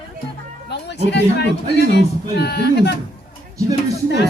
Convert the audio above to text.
오케이, 한번 빨리 나오세요. 빨리 빨리 오세요. 기다릴 수가 없어요.